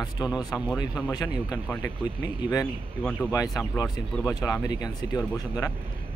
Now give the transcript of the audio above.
To know some more information, you can contact with me. Even you want to buy some plots in Purbachal, American City or Bashundhara,